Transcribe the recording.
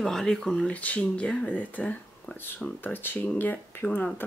Stivali con le cinghie, vedete? Qua ci sono tre cinghie più un'altra.